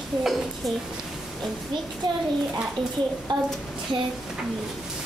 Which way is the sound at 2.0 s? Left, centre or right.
Right.